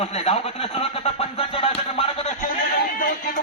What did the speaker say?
भोसले धावगतीला सुरुवात करतात. पंचांच्या डाव्या मार्गदर्शन. चेंडू.